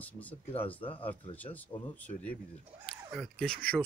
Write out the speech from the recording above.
Biraz daha artıracağız. Onu söyleyebilirim. Evet, geçmiş olsun.